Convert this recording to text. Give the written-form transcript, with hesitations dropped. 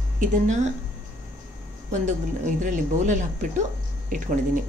ಇದನ್ನು ಒಂದು ಇದರಲ್ಲಿ ಬೌಲಲ್ಲಿ ಹಾಕ್ಬಿಟ್ಟು ಇಟ್ಕೊಂಡಿದ್ದೀನಿ.